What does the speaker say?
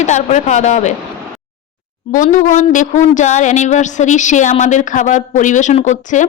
তারপরে খাওয়া দাওয়া হবে। বন্ধুগণ দেখুন, যার অ্যানিভার্সারি সে আমাদের খাবার পরিবেশন করছে।